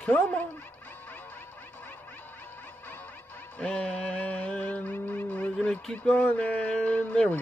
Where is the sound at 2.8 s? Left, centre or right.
Left.